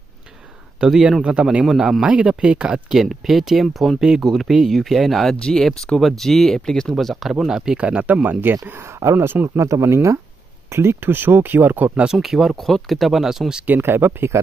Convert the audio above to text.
Da·ode iano nikna gita man·enga mo, na·a mai gita pay ka·atgen. Paytm, PhonePe, Google Pay, UPI, na·a je apps-koba, je application-koba jakkalbo na·a pay ka·atna gita man·gen. Aro na·song nikna gita man·enga, click to show QR code. Na·song QR code gitaba na·song scan ka·eba pay ka·atna.